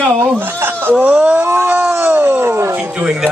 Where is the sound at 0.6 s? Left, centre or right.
Right.